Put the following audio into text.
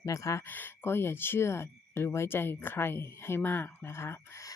นะคะ ก็อย่าเชื่อหรือไว้ใจใครให้มากนะคะ